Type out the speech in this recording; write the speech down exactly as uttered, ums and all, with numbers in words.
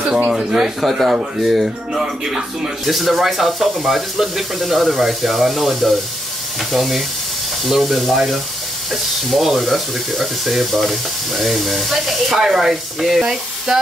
Fine, yeah, cut that one. Yeah. No, I'm giving too much. This is the rice I was talking about. It just looks different than the other rice, y'all. I know it does. You feel me? A little bit lighter. It's smaller. That's what I could, I could say about it. But hey, man. Like a Thai rice, yeah. Like so.